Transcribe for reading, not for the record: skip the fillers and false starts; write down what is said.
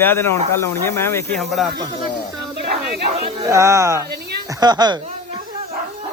ویاہ دے رونقاں لاؤنیاں، میں ویکھیں ہمبڑا آپاں۔ ہاں۔